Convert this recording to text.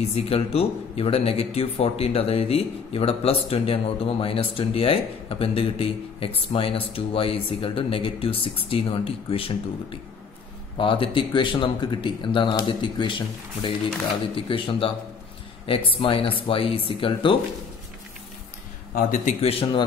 Is equal to ഇവിടെ negative 40 ഉണ്ട്, അതെഴുതി. ഇവിടെ പ്ലസ് 20 അങ്ങോട്ട് പോകുമ്പോൾ മൈനസ് 20 ആയി. അപ്പോൾ എന്ത് കിട്ടി? X minus 2y is equal to negative 60 എന്ന് പറഞ്ഞിട്ട് ഇക്വേഷൻ 2 കിട്ടി. അപ്പോൾ ആദ്യത്തെ ഇക്വേഷൻ നമുക്ക് കിട്ടി. എന്താണ് ആദ്യത്തെ ഇക്വേഷൻ? ഇവിടെ എഴുതിയിട്ട് ആദ്യത്തെ ഇക്വേഷൻ എന്താ? X minus y is equal to, ആദ്യത്തെ ഇക്വേഷൻ എന്ന്.